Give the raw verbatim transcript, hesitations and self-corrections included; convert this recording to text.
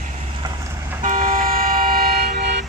(no speech)